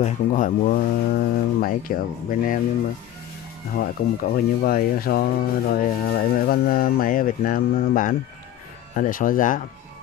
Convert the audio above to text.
Cũng có hỏi mua máy kiểu bên em nhưng mà hỏi cùng một cấu hình như vậy so rồi lại mấy con máy ở Việt Nam bán để so giá.